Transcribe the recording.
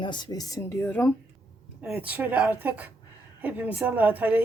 Nasip etsin diyorum. Evet, şöyle artık hepimize Allah-u Teala.